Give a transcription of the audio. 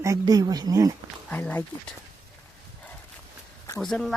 નાખી દઈ પછી નીણ. I like it. વજન.